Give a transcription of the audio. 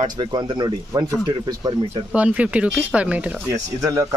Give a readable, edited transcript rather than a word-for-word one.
ಮಾಡಿಸ್ಬೇಕು ಅಂದ್ರೆ ನೋಡಿ, ₹150 per meter. ₹150 per meter. S, ಇದೆಲ್ಲ.